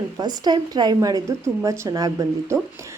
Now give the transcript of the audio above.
First time try ಮಾಡಿದ್ದು, ತುಂಬ ಚೆನ್ನಾಗಿ ಬಂದಿತ್ತು.